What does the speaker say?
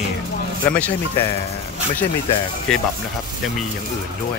และไม่ใช่มีแต่เคบับนะครับ ยังมีอย่างอื่นด้วย